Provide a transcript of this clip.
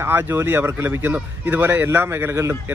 ആ ജോലി അവർക്ക് ലഭിക്കുന്നു. ഇതുപോലെ എല്ലാ മേഖലകളിലും.